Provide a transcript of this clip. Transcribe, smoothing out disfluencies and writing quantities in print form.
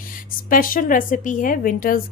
Special recipe है winters.